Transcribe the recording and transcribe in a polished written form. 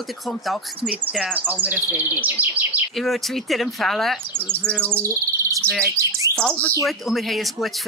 Den Kontakt mit den anderen Freiwilligen. Ich würde es weiterempfehlen, weil es gefällt mir gut und wir haben ein gutes